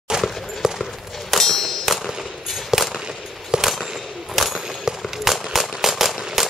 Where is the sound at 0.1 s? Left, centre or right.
Centre.